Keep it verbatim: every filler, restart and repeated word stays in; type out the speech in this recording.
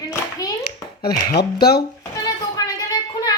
আরে হাফ দাও। তাহলে দোকানে গেলে এক্ষুনি।